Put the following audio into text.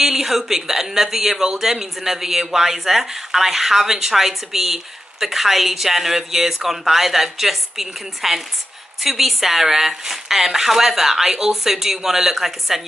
Really hoping that another year older means another year wiser, and I haven't tried to be the Kylie Jenner of years gone by, that I've just been content to be Sarah. However, I also do want to look like a